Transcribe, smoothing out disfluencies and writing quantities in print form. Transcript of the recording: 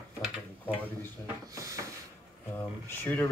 Talk about the quality these days. Shooter.